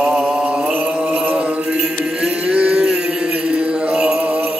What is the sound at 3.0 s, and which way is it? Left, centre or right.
Mantra, right.